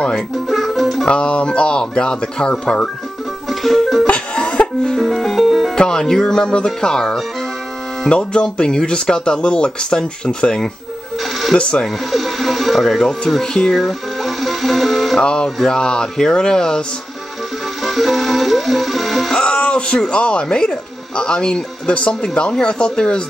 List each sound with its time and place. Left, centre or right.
0.5 s music: centre
1.0 s speech: left
3.4 s music: centre
4.1 s music: left
5.0 s music: centre
5.8 s music: centre
8.1 s speech: left
12.1 s music: centre
13.4 s music: centre
13.7 s music: centre
15.1 s speech: centre
17.8 s speech: centre
19.3 s speech: left